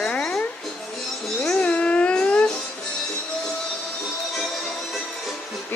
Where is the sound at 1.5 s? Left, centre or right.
Left.